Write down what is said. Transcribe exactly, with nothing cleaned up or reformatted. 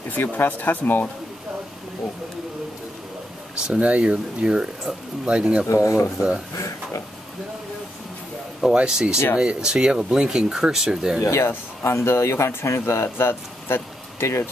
If you press test mode, So now you're you're lighting up all of the. Oh, I see. So Yeah. now, so you have a blinking cursor there now. Yes, and uh, you can change the that that digit.